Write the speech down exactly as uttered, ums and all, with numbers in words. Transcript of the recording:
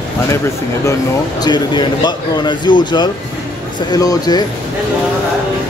And everything, you don't know. Jada there in the background as usual. Say hello, Jay. Hello.